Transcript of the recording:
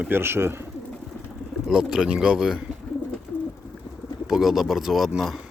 Pierwszy lot treningowy. Pogoda bardzo ładna.